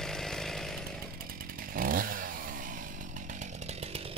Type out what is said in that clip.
(no speech)